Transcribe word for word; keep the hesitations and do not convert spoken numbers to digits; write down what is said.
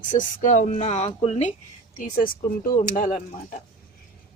ఎక్సెస్గా ఉన్న ఆకుల్ని తీసేసుకుంటూ ఉండాలన్నమాట.